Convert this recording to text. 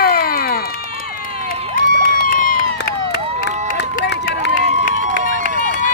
Well played, gentlemen.